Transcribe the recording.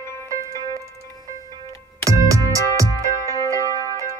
(no speech)